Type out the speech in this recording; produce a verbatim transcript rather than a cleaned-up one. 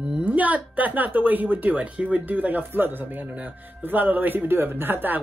Not, that's not the way he would do it. He would do like a flood or something, I don't know. There's a lot of other ways he would do it, but not that.